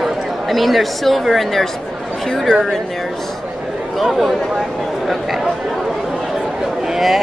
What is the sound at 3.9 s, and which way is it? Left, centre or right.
Speech, centre.